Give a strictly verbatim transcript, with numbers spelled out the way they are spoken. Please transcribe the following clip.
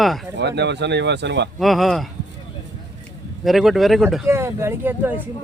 ಹೋದನೇ ವರ್ಷನೂ ಈ ವರ್ಷನೂ. ಹಾಂ ಹಾಂ, very good, very good. ಬೆಳಿಗ್ಗೆ ಎದ್ದು.